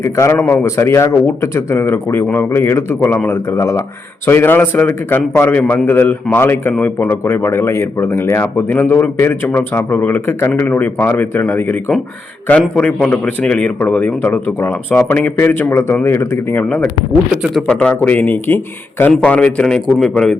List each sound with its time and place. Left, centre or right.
0.0 s a man's voice: left
3.6 s a man's voice: left
4.3 s speech: left
7.1 s speech: left
12.5 s a man's voice: centre; by 16.6 s left
17.7 s a man's voice: centre
18.0 s speech: left
19.2 s a man's voice: centre